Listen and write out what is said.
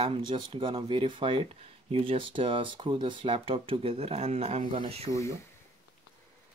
I'm just gonna verify it. You just screw this laptop together and I'm gonna show you.